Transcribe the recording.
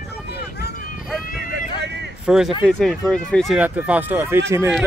First and 15, first and 15 after the false start. 15 minutes.